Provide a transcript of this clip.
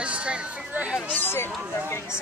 I was just trying to figure out how to sit without getting sick.